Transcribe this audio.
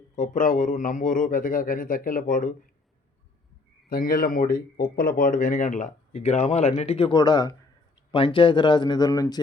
కొప్పురావూరు, నంబూరు, పెదకాకాని, తక్కెళ్ళపాడు, తంగెళ్ళమూడి, ఉప్పలపాడు, వెనిగండ్ల ఈ గ్రామాలన్నిటికీ కూడా పంచాయతీరాజ్ నిధుల నుంచి.